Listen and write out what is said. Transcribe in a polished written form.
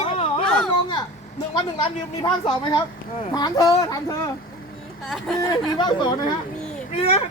งงอ่ะ1 วัน 1 ล้านวิวมีภาคสองไหมครับถามเธอถามเธอ มีค่ะ มีภาคสองไหมฮะ มี มีนะ